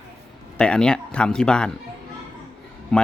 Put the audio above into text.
แต่อันเนี้ยทำที่บ้าน